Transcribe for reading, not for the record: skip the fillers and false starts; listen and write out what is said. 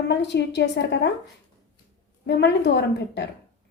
మిమ్మల్ని చీట్ చేశారు కదా, మిమ్మల్ని దూరం పెట్టారు.